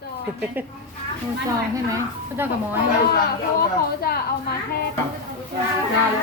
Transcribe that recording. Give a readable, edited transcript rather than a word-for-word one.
โจใช่ไหมพระเจ้ากับหมอใช่ไหม เพราะว่าเขาจะเอามาแค่